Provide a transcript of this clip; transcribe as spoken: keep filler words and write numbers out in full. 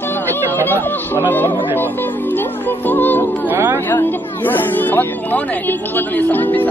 भला भला बोल मत।